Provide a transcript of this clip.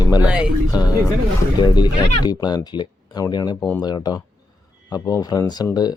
Kuttiadi active പ്ലാനറ്റിൽ അവിടെയാണ് പോകുന്നത് കേട്ടോ. അപ്പോൾ ഫ്രണ്ട്സ് ഉണ്ട്.